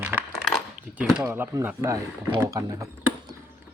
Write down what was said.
จริงๆก็รับน้ำหนักได้พอๆกันนะครับ